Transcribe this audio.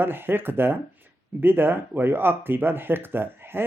Hikde, bir de ve yuakkibel hikde. Her